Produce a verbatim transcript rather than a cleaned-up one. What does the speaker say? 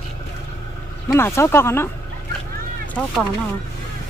Mà mà cháu con nó, cháu con nó.